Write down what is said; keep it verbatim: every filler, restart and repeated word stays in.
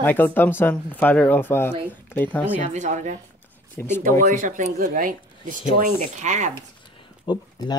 Michael Thompson, father of uh, Klay. And we Klay Thompson. have his autograph. I think the James Worthy. Warriors are playing good, right? Destroying Yes. the Cavs. Oop,